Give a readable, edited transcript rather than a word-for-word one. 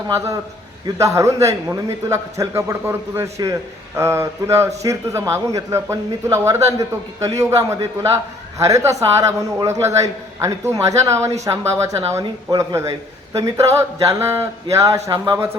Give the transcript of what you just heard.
माझं युद्ध हरून जाईल, म्हणून मी तुला छलकपट करून तुझं तुला शिर तुझं मागून घेतलं. पण मी तुला वरदान देतो की कलियुगामध्ये तुला हारेचा सहारा म्हणून ओळखला जाईल आणि तू माझ्या नावाने, श्यामबाबाच्या नावाने ओळखलं जाईल. तर मित्र, ज्यांना या श्यामबाबाचं